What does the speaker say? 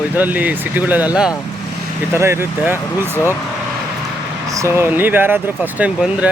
ಇದರಲ್ಲಿ ಸಿಟಿಗಳಲ್ಲೆಲ್ಲ ಈ ಥರ ಇರುತ್ತೆ ರೂಲ್ಸು. ಸೊ ನೀವು ಯಾರಾದರೂ ಫಸ್ಟ್ ಟೈಮ್ ಬಂದರೆ.